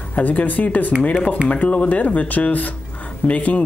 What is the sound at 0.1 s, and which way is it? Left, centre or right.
Speech, left.